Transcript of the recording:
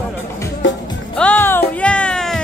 Oh, yeah!